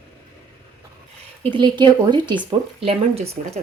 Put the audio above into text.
ഇതിലേക്ക് 1 teaspoon lemon ജ്യൂസും കൂടെ ചേർക്കാം.